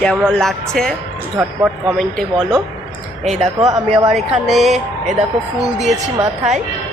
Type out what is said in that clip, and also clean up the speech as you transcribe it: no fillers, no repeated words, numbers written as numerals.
কেমন লাগছে ঝটপট কমেন্টে বলো। এই দেখো আমি আবার এখানে এই দেখো ফুল দিয়েছি মাথায়।